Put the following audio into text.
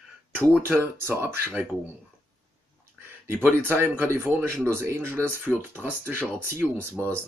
Tote zur Abschreckung. Die Polizei im kalifornischen Los Angeles führt drastische Erziehungsmaßnahmen.